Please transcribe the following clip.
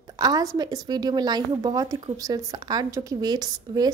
तो आज मैं इस वीडियो में लाई हूँ बहुत ही खूबसूरत सा आर्ट जो कि वेस्ट।